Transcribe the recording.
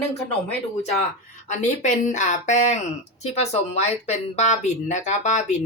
นึ่งขนมให้ดูจ้าอันนี้เป็นแป้งที่ผสมไว้เป็นบ้าบิ่นนะคะ บ้าบิ่น